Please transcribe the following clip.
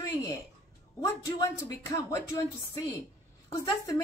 Doing it? What do you want to become? What do you want to see? Because that's the